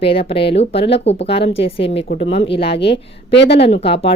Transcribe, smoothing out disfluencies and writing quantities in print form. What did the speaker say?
పేద ప్రజలు పరులకు ఉపకారం చేసే మీ కుటుంబం ఇలాగే పేదలను కాపాడు.